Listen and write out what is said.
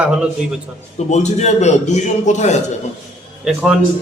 হলো 2 বছর। তো বলছি যে দুইজন কোথায় আছে এখন? এখন।